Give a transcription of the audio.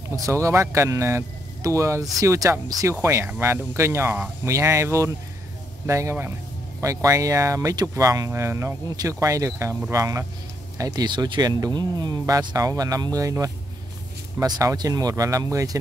Một số các bác cần tua siêu chậm, siêu khỏe và động cơ nhỏ 12V. Đây các bạn, quay quay mấy chục vòng nó cũng chưa quay được một vòng đâu. Đấy, tỷ số truyền đúng 36 và 50 luôn. 36 trên 1 và 50 trên.